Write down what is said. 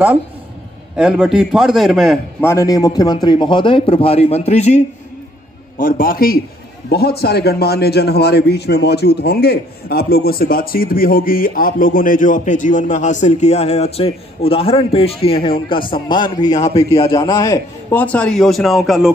ऐल बटी थोड़ी देर में माननीय मुख्यमंत्री महोदय, प्रभारी मंत्री जी और बाकी बहुत सारे गणमान्य जन हमारे बीच में मौजूद होंगे। आप लोगों से बातचीत भी होगी। आप लोगों ने जो अपने जीवन में हासिल किया है, अच्छे उदाहरण पेश किए हैं, उनका सम्मान भी यहाँ पे किया जाना है। बहुत सारी योजनाओं का लोग।